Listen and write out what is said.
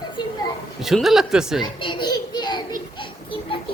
সুন্দর লাগতেছে।